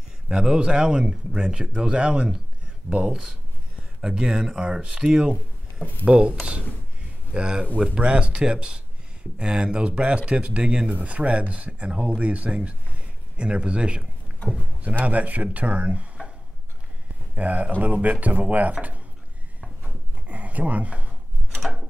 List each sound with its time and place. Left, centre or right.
0.3 s speech: centre
7.3 s speech: centre
10.9 s speech: right
17.4 s speech: right
20.2 s a sound: right
21.5 s wood: centre